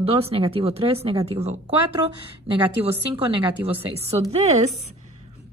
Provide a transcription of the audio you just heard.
2, negativo 3, negativo 4, negativo 5, negativo 6. So this